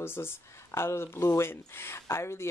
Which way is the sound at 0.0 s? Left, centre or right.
Left.